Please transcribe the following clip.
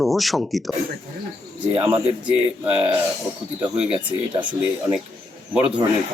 শঙ্কিত। যে আমাদের যে ক্ষতিটা হয়ে গেছে এটা আসলে অনেক বড় ধরনের।